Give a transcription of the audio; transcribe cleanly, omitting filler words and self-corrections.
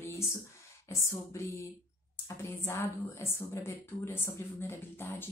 Isso, é sobre aprendizado, é sobre abertura, é sobre vulnerabilidade.